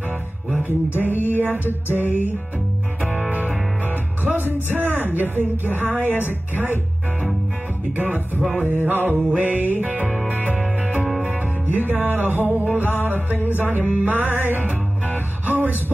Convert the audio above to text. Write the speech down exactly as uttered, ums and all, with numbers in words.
Working day after day. Closing time, you think you're high as a kite. You're gonna throw it all away. You got a whole lot of things on your mind. Always.